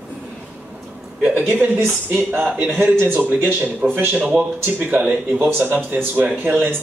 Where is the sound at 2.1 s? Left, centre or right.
Right.